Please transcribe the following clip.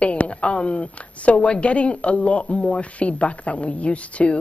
Thing. So we're getting a lot more feedback than we used to.